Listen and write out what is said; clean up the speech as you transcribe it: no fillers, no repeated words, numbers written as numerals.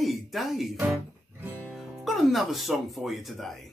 Hey, Dave. I've got another song for you today.